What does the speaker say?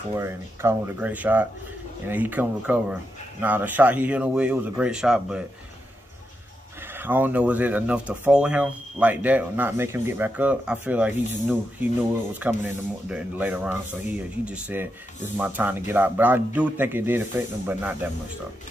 For and caught him with a great shot, and he couldn't recover. Now the shot he hit him with, it was a great shot, but I don't know, was it enough to fold him like that or not make him get back up? I feel like he just knew, he knew it was coming in the later round, so he just said, this is my time to get out. But I do think it did affect him, but not that much though.